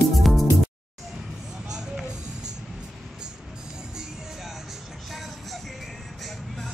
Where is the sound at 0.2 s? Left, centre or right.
Centre.